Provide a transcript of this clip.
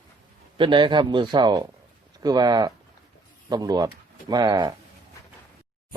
เป็นไงครับมื้อเช้าคือว่า ตำรวจมา